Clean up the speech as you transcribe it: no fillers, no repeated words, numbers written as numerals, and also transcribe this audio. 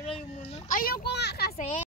Ayaw mo na. Ayaw ko nga kasi.